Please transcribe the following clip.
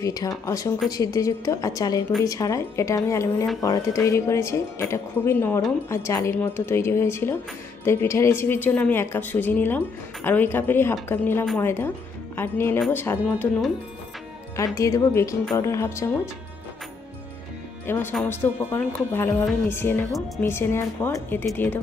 পিঠা অসংখ্য ছিদ্রযুক্ত আর চালের গুঁড়ি ছাড়াই এটা আমি অ্যালুমিনিয়াম কড়াতে তৈরি করেছি। এটা খুবই নরম আর জালির মতো তৈরি হয়েছিল। তো এই পিঠা রেসিপির জন্য আমি 1 কাপ সুজি নিলাম, আর ওই কাপেরই হাফ কাপ নিলাম ময়দা, আর নিয়ে নেব স্বাদ মতো নুন, আর দিয়ে দেবো baking powder half চামচ। এবার সমস্ত উপকরণ খুব ভালোভাবে মিশিয়ে নেব। মিশিয়ে নেওয়ার পর এতে দিয়ে দেবো।